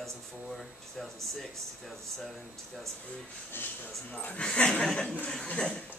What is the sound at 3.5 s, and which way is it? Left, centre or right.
Speech, left.